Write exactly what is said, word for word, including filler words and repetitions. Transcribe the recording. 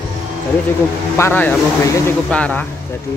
Jadi cukup parah ya, mobilnya cukup parah. Jadi.